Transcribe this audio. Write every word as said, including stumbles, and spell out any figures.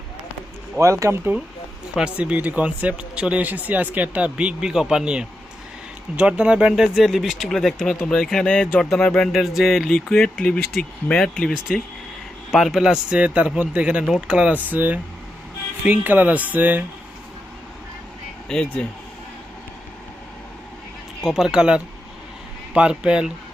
Welcome to Farsi Beauty Concept. চলে এসেছি আজকে একটা big big offer নিয়ে। জর্দানা ব্র্যান্ডের যে লিপস্টিকগুলো দেখতে পারো তোমরা এখানে, জর্দানা ব্র্যান্ডের যে liquid lipstick, matte lipstick, purple আসছে, তারপর তো এখানে নোট কালার আছে, পিঙ্ক কালার আছে, এই যে copper colour, purple.